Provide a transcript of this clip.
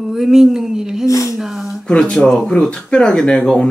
의미 있는 일을 했나. 그렇죠. 그리고 특별하게 내가 오늘.